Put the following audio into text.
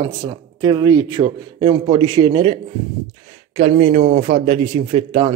Terriccio e un po' di cenere, che almeno fa da disinfettante.